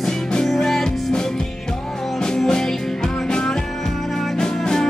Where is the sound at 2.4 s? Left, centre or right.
Centre.